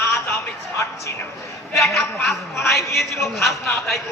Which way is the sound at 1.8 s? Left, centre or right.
Centre.